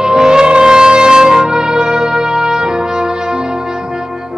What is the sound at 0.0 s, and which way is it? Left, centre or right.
Wind instrument, right.